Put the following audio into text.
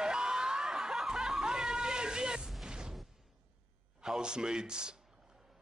Housemates.